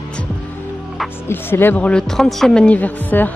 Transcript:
Il célèbre le 30e anniversaire.